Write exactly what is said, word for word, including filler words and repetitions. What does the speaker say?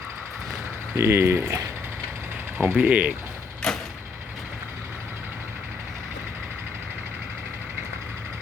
ที่ ของพี่เอก